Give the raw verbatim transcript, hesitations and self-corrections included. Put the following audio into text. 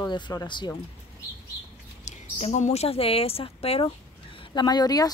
De floración. Tengo muchas de esas, pero la mayoría